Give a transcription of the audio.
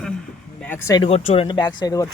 Back side కూడా చూడండి, back side కూడా.